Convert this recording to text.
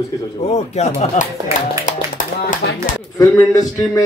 ओ क्या बात है। फिल्म इंडस्ट्री में।